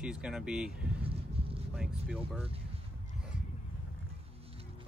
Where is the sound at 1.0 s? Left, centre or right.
Centre.